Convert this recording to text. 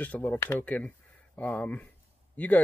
Just a little token. You guys.